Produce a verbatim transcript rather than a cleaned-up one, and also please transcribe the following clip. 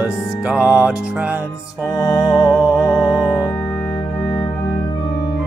God transform.